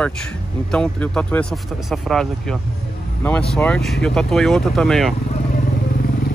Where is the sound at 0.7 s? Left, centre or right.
Centre.